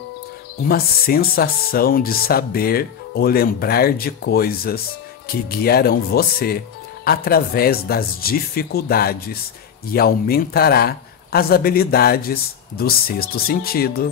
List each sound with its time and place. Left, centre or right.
0.7 s speech: left